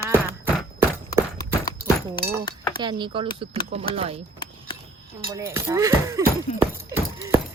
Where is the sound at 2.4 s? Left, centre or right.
Centre.